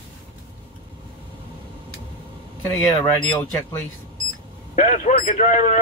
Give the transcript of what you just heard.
Can I get a radio check, please? Yeah, it's working, driver.